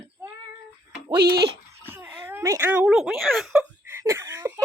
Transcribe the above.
อุ้ย ไม่เอาลูกไม่เอา